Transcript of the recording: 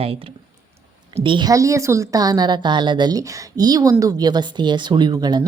ಇದ್ರು. ದೆಹಲಿಯ ಸುಲ್ತಾನರ ಕಾಲದಲ್ಲಿ ಈ ಒಂದು ವ್ಯವಸ್ಥೆಯ ಸುಳಿವುಗಳನ್ನು.